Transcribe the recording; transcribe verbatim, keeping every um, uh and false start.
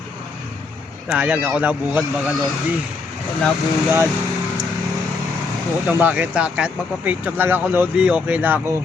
Sayang ako nabungad mga Lodi. Ako nabungad. Kung makita, kahit magpa-picture lang ako, Lodi, okay na ako.